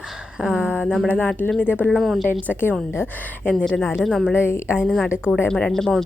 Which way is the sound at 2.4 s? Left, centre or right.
Left.